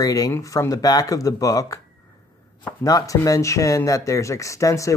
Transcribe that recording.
From the back of the book, not to mention that there's extensive